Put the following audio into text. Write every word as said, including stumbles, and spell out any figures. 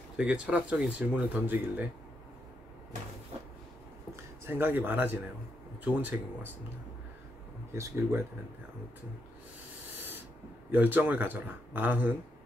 되게 철학적인 질문을 던지길래 음, 생각이 많아지네요. 좋은 책인 것 같습니다. 어, 계속 읽어야 되는데 아무튼 열정을 가져라. 마흔.